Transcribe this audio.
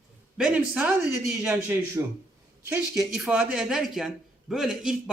Benim sadece diyeceğim şey şu. Keşke ifade ederken böyle ilk